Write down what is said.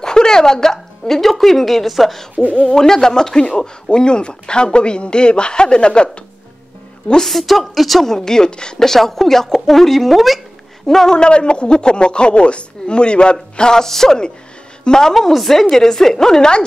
Kurebaga ibyo kwimbwiriza unega amatwi unyumva ntabwo bindeba habe na gato. Gusa icyo nkubwiye, ndashaka kukubwira ko uri mubi, noneho n'abarimo kugukomokaho bose muri babi, nta soni. Mama muzengereze none nanjye.